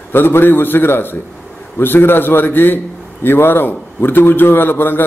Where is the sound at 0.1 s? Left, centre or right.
Left.